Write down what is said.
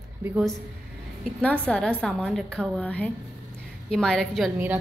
Because इतना सारा सामान रखा हुआ है। ये मायरा की जो अलमीरा।